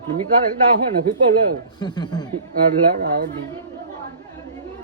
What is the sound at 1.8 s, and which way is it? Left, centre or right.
Speech, centre.